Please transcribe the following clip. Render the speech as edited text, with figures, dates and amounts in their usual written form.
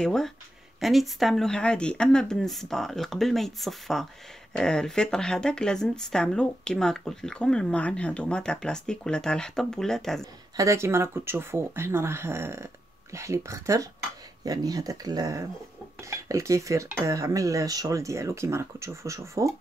يعني تستعملوه عادي. اما بالنسبة لقبل ما يتصفى الفطر هذاك لازم تستعملوا كما قلت لكم الماعن هذوما تاع بلاستيك ولا تاع الحطب ولا تاع هذا. كما راكم تشوفوا هنا راه الحليب خطر، يعني هذاك الكيفير عمل الشغل ديالو كما راكم تشوفوا. شوفوا.